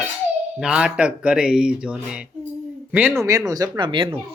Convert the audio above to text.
નાટક કરે ઈ જોને. મેનુ મેનુ સપના મેનુ.